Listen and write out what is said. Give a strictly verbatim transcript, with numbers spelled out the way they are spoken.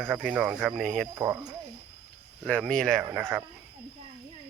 นะครับพี่น้องครับนี่เห็ดเพาะ เริ่มมีแล้วนะครับ